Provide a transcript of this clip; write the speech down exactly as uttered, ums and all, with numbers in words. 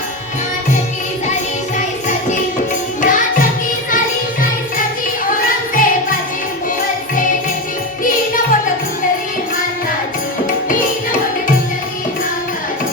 नाचकी झाली शाहिस्ताची, नाचकी झाली शाहिस्ताची, औरंगजेबाची, मुघल सेनेची. तीन बोट तुटली हाताची, तीन बोट तुटली हाताची.